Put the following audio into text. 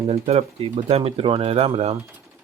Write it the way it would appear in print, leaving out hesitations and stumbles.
Channel તરફથી બધા મિત્રોને રામ રામ.